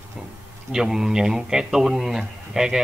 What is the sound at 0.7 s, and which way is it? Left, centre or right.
A man's voice, centre.